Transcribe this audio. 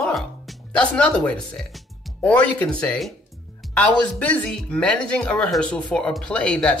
That's another way to say it. Or you can say, I was busy managing a rehearsal for a play that